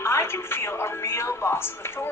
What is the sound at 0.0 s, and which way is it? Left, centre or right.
A woman's voice, left.